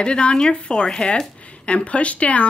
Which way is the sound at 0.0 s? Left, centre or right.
Left.